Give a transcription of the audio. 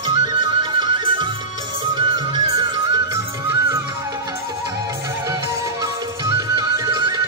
(no speech)